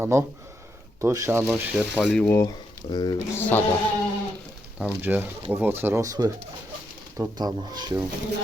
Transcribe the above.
Siano, to siano się paliło w sadach. Tam, gdzie owoce rosły, to tam się.